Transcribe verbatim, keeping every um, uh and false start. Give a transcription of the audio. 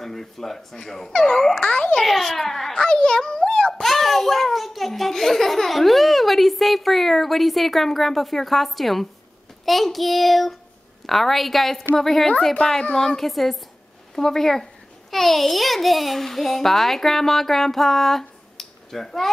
And reflex and go. Hello, I am, I am Willpower. Ooh, what do you say for your, what do you say to Grandma and Grandpa for your costume? Thank you. All right, you guys, come over here and say bye. Blow them kisses. Come over here. Hey, you then. Bye, Grandma, Grandpa. Jack.